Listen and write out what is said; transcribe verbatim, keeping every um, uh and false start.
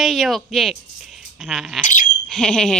ยโยกเยก อ่า